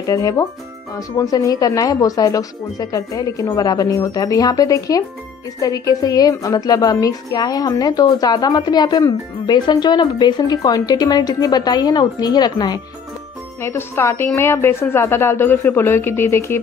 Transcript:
Batter है वो। Spoon से नहीं करना है, बहुत सारे लोग स्पून से करते हैं लेकिन वो बराबर नहीं होता है। अब यहाँ पे देखिए इस तरीके से ये मतलब मिक्स किया है हमने। तो ज़्यादा मतलब यहाँ पे बेसन जो है ना, बेसन की क्वांटिटी मैंने जितनी बताई है ना उतनी ही रखना है, नहीं तो स्टार्टिंग में आप बेसन ज़्यादा डाल दोगे फिर बोलोगे कि दी देखिए।